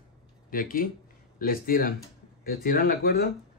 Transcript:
De aquí le estiran. Estiran la cuerda.